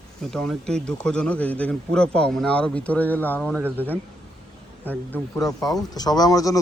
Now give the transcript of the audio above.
এটা অনেকটাই দুঃখজনক। এই যে দেখেন পুরো পাও, মানে আরও ভিতরে গেলে আরও অনেক, দেখেন একদম পুরো পাও। তো সবাই আমার জন্য।